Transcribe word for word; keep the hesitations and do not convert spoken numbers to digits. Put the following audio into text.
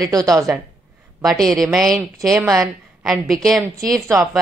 Two thousand. But he remained chairman and became chief software.